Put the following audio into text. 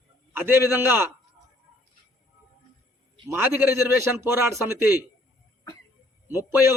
అదేవిధంగా మాదిగ రిజర్వేషన్ పోరాట సమితి 30వ.